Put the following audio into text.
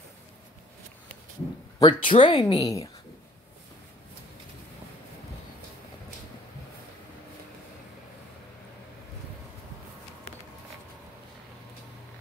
Betray me!